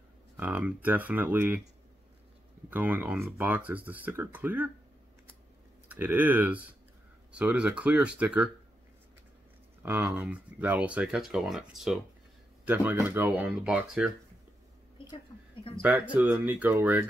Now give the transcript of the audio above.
Definitely going on the box. Is the sticker clear? It is. So it is a clear sticker. That'll say Catch Co on it. So definitely going to go on the box here. Be careful. Back to the Neko rig.